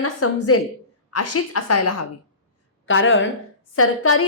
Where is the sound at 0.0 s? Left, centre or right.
Left.